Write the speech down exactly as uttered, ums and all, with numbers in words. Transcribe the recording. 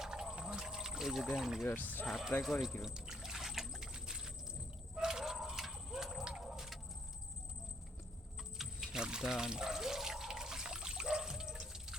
এই যে দেখেন ভিউয়ার্স, সাঁতরায় করে কিরকম, সাবধান।